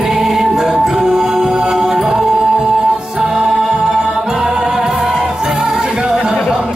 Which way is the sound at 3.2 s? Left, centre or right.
Right.